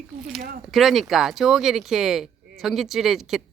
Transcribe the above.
그러니까 저기 이렇게 전기줄에 이렇게.